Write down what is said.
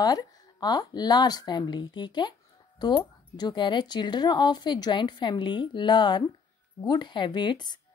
A large family. ठीक है, तो जो कह रहे हैं children of a joint family learn good habits.